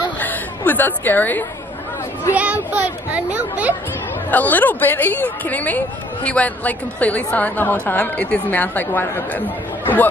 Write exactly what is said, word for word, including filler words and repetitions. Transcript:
Was that scary? Yeah, but a little bit. A little bit? Are you kidding me? He went like completely silent the whole time with his mouth like wide open. What?